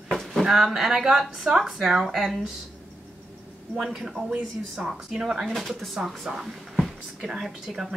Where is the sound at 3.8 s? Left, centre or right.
Centre.